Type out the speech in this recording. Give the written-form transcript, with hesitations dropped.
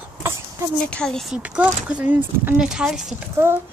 I think I'm Natalia Super Cool because I'm Natalia Super Cool.